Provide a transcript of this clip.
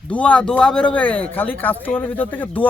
দোয়া দোয়া বেরোবে, খালি কাস্টমারের ভিতর থেকে দোয়া।